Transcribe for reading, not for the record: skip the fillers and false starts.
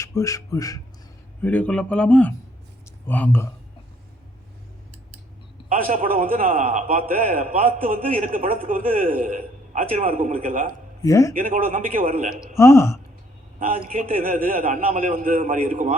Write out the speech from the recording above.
Push push. வீடியோக்குள்ளே போகலாமா? வாங்க. பாஷா படம் வந்து நான் பார்த்தேன். பார்த்து வந்து எனக்கு படத்துக்கு வந்து ஆச்சரியமா இருக்கும் உங்களுக்கு எல்லாம். ஏன்? எனக்கு அவ்வளோ நம்பிக்கை வரல. நான் கேட்டேன், அது அண்ணாமலை வந்து மாதிரி இருக்குமா?